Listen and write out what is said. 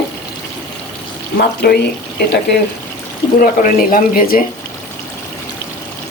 মাত্রই এটাকে গুঁড়া করে নিলাম ভেজে।